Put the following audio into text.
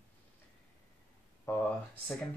Second.